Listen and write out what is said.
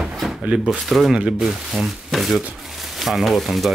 Либо встроен, либо он идет... А, ну вот он, да.